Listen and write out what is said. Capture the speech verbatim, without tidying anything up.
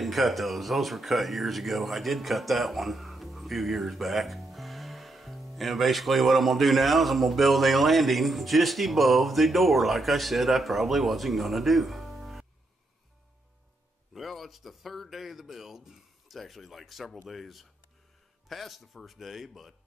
Cut those. Those were cut years ago. I did cut that one a few years back. And basically what I'm gonna do now is I'm gonna build a landing just above the door, like I said I probably wasn't gonna do. Well, it's the third day of the build. It's actually like several days past the first day, but